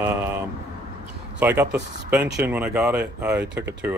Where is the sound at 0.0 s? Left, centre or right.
Centre.